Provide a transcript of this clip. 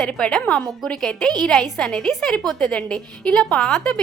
సరిపడా మా ముగ్గురికైతే ఈ రైస్ అనేది సరిపోతుందండి. ఇలా పాత.